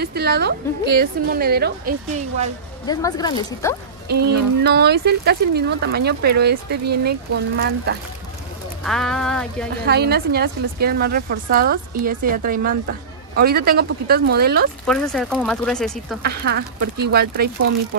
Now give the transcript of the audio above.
Este lado, que es un monedero, este igual. ¿Es más grandecito? No, es casi el mismo tamaño, pero este viene con manta. Ah, ya, ya. Ajá, hay unas señoras que los quieren más reforzados y este ya trae manta. Ahorita tengo poquitos modelos. Por eso se ve como más gruesecito. Ajá, porque igual trae foamy por